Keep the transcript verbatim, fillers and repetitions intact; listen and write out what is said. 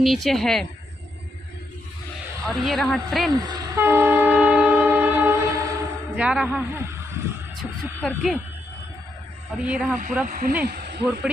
नीचे है। और ये रहा ट्रेन जा रहा है छुक छुक करके। और ये रहा पूरा पुणे घोरपड़ी।